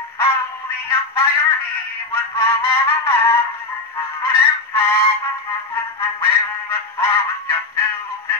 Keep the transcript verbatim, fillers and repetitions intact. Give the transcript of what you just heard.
Oh, the umpire, he was wrong all along, good and strong. When the score was just two to